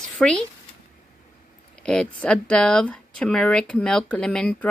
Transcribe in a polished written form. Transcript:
Free. It's a Dove turmeric milk lemon.